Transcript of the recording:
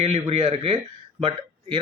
கேள்விக்குறியாக இருக்குது. பட்.